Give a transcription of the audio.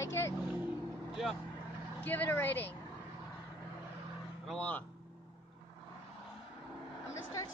Like it? Yeah. Give it a rating. I don't wanna. I'm gonna start.